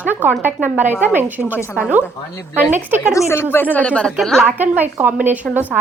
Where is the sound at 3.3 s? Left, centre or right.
Left.